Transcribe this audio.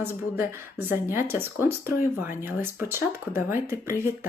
Нас буде заняття з конструювання, але спочатку давайте привітаємо.